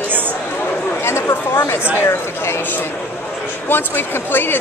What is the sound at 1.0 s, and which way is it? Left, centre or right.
Chatter, left.